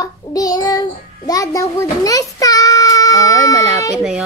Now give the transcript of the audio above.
Di na Dada good next time. Ay, malapit na yun.